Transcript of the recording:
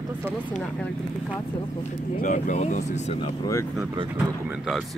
To se odnosi na elektrifikaciju, odnosno osvjetljenje. Dakle, odnosi se na projektnu dokumentaciju.